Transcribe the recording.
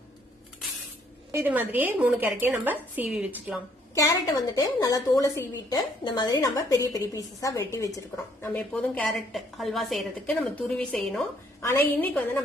இது மாதிரியே 3 கேரட்டையும் நம்ம சீவி வச்சுக்கலாம். கேரட்டை வந்துட்டு நல்லா தோலை சீவிட்டு இந்த மாதிரி நம்ம பெரிய பெரிய பீசஸா வெட்டி வச்சிருக்கிறோம். நம்ம எப்போதும் கேரட் ஹல்வா செய்யறதுக்கு நம்ம துருவி செய்யணும். ஆனா இன்னைக்கு வந்து நம்ம